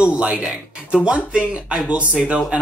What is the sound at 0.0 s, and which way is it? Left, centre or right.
Speech, right.